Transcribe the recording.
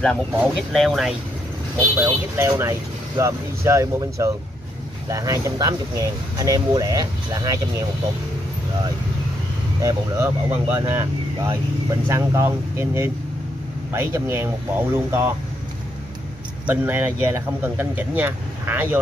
Là một bộ ghét leo này, một bộ ghét leo này gồm IC mô bên sườn là 280 ngàn, anh em mua lẻ là 200 ngàn một cục. Rồi đây bộ lửa bộ bằng bên ha. Rồi bình xăng con Kenhin 700 ngàn một bộ luôn co. Bình này là về là không cần canh chỉnh nha, thả vô.